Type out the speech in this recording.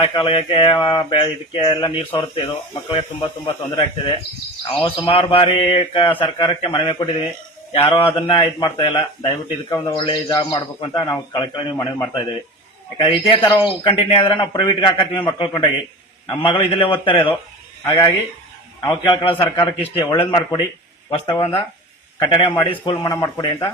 ಕಾಲಕ್ಕೆ ಇದಕ್ಕೆ ಎಲ್ಲ ನೀರು ಸೋರುತ್ತೆ. ಇದು ಮಕ್ಕಳಿಗೆ ತುಂಬಾ ತುಂಬಾ ತೊಂದರೆ ಆಗ್ತಿದೆ. ನಾವು ಸುಮಾರು ಬಾರಿ ಸರ್ಕಾರಕ್ಕೆ ಮನವಿ ಕೊಟ್ಟಿದ್ವಿ, ಯಾರೋ ಅದನ್ನ ಇದು ಮಾಡ್ತಾ ಇಲ್ಲ. ದಯವಿಟ್ಟು ಇದಕ್ಕೆ ಒಂದು ಒಳ್ಳೆ ಇದಾಗಿ ಮಾಡ್ಬೇಕು ಅಂತ ನಾವು ಕಳಕಳಿ ಮನವಿ ಮಾಡ್ತಾ ಇದ್ದೀವಿ. ಯಾಕಂದ್ರೆ ಇದೇ ತರ ಕಂಟಿನ್ಯೂ ಆದ್ರೆ ನಾವು ಪ್ರೈವೇಟ್ಗೆ ಹಾಕತ್ತೀವಿ ಮಕ್ಕಳು ಕೊಂಡೋಗಿ. ನಮ್ಮ ಮಗಳು ಇದರಲ್ಲೇ ಓದ್ತಾರೆ ಅದು. ಹಾಗಾಗಿ ನಾವು ಕೇಳ್ಕೊಳ್ಳೋ ಸರ್ಕಾರಕ್ಕೆ ಇಷ್ಟೇ, ಒಳ್ಳೇದು ಮಾಡ್ಕೊಡಿ, ಹೊಸ್ದಾಗ್ ಒಂದು ಕಟ್ಟಡ ಮಾಡಿ ಸ್ಕೂಲ್ ಮಾಡ್ಕೊಡಿ ಅಂತ.